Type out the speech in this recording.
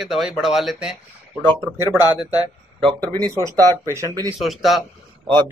दवाई बढ़वा लेते हैं, वो डॉक्टर फिर बढ़ा देता है, डॉक्टर भी नहीं सोचता, पेशेंट भी नहीं सोचता और।